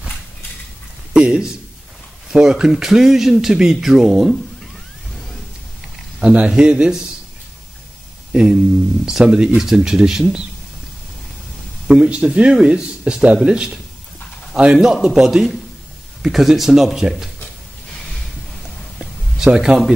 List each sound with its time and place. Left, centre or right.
1.1 s a sound: centre
2.4 s speech: centre
6.3 s speech: centre
8.3 s speech: centre
11.9 s speech: centre
18.9 s a sound: centre